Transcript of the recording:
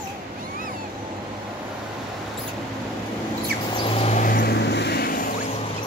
(no speech)